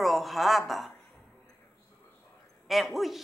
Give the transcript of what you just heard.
Harbor. And we